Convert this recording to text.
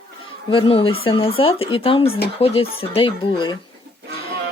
Вернулися назад і там знаходяться, де й були.